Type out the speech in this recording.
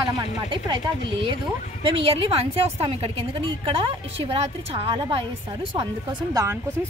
అనమాట. ఇప్పుడైతే అది లేదు. మేము ఇయర్లీ వన్సే వస్తాం ఇక్కడికి, ఎందుకంటే ఇక్కడ శివరాత్రి చాలా బాగా చేస్తారు. సో అందుకోసం దానికోసం.